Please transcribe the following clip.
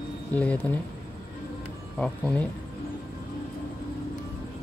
เลตัวนี้ ออกตรงนี้